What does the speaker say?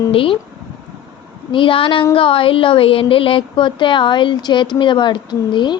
నిదానంగా ఆయిల్లో వేయండి, లేకపోతే ఆయిల్ చేతి మీద పడుతుంది.